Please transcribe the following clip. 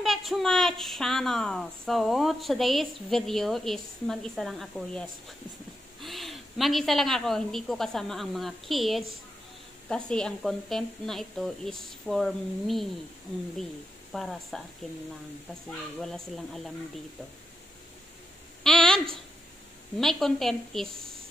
Back to my channel. So, today's video is mag-isa lang ako, yes. Mag-isa lang ako, hindi ko kasama ang mga kids kasi ang content na ito is for me only. Para sa akin lang kasi wala silang alam dito. And my content is